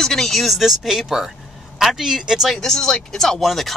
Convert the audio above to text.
Is gonna use this paper? After you, it's like, this is like, it's not one of the